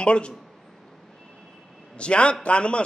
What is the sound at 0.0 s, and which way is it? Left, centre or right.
Speech, left.